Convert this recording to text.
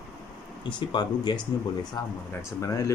Isi padu gasnya boleh sama dan sebenarnya.